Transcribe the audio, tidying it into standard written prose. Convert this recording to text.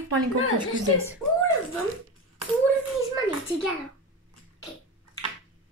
Маленькую кучку здесь. All of them, all of these money together. Okay.